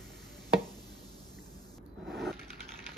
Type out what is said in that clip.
(no speech)